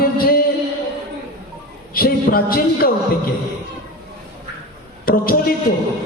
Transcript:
যে সেই প্রাচীনকাল থেকে প্রচলিত।